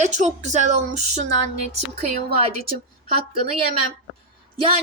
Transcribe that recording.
Çok güzel olmuşsun anneciğim, kayınvalideciğim. Hakkını yemem. Yani.